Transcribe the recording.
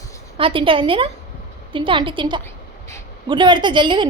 తింటా ఏందినా? తింటా అంటే తింటా. గుడ్లు పెడితే జల్దీ.